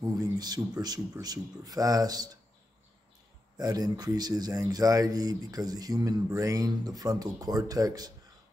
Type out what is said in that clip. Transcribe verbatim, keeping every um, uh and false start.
Moving super, super, super fast. That increases anxiety because the human brain, the frontal cortex,